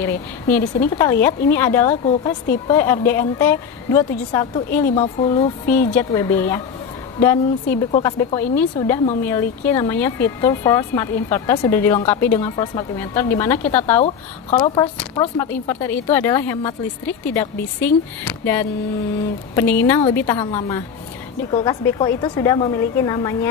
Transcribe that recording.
Nih, di sini kita lihat ini adalah kulkas tipe RDNT 271i50 VZWB ya. Dan si kulkas Beko ini sudah memiliki namanya fitur Frost Smart Inverter, sudah dilengkapi dengan Frost Smart Inverter, dimana kita tahu kalau Frost Smart Inverter itu adalah hemat listrik, tidak bising, dan pendinginan lebih tahan lama. Di kulkas Beko itu sudah memiliki namanya